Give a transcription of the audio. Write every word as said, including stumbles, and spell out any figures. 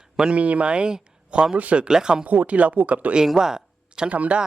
มันมีไหมความรู้สึกและคำพูดที่เราพูดกับตัวเองว่า ฉันทำได้